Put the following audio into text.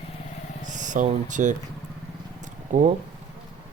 Sound check ko.